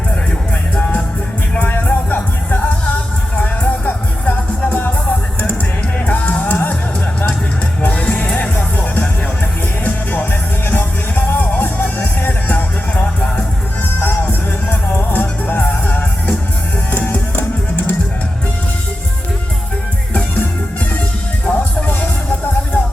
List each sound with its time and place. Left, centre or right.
0.8 s music: left
6.1 s music: left
7.8 s music: left
14.3 s music: left
21.4 s music: left